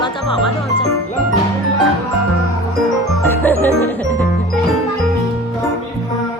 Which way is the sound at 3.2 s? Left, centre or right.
Centre.